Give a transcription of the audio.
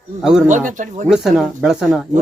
ಅವ್ರನ್ನ ಉಳಿಸೋಣ, ಬೆಳೆಸೋಣ.